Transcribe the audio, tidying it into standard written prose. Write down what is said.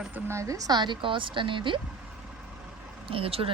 పడుతున్నది sorry cost అనేది. ఇక చూడండి.